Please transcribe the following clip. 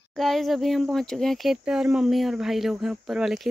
Guys अभी हम पहुंच चुके हैं खेत पे और मम्मी और भाई लोग हैं ऊपर वाले खेत।